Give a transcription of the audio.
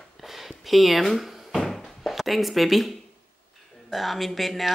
p.m. Thanks, baby. I'm in bed now.